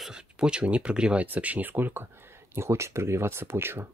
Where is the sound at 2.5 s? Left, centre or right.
Right.